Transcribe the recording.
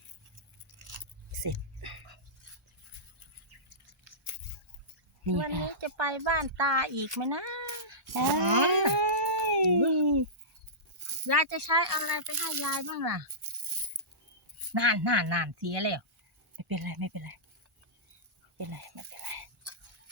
เสร็จ นี่ วันนี้จะไปบ้านตาอีกไหมนะ เอ้ย ยายจะใช้อะไรไปให้ยายบ้างล่ะนานนานนานเสียแล้ว ไม่เป็นไรไม่เป็นไรไม่เป็นไรไม่เป็นไร